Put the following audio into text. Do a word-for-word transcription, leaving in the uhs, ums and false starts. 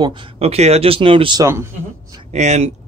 Okay, I just noticed something, Mm-hmm. and.